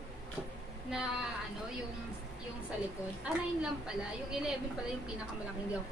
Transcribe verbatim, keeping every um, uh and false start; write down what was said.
Na ano, yung, yung sa likod. Ah, nine lang pala. Yung eleven pala yung pinakamalaki. Hindi ako.